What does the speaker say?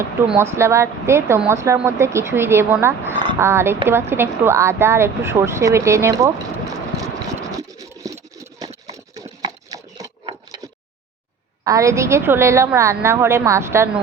একটু মশলা বাটতে। তো মশলার মধ্যে কিছুই দেবো না। আর দেখতে পাচ্ছেন একটু আদা আর একটু সর্ষে বেটে নেব। আর এদিকে চলে এলাম রান্নাঘরে মাছটা।